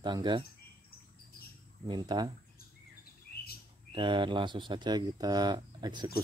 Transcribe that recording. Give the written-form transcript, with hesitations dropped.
Tangga minta, dan langsung saja kita eksekusi.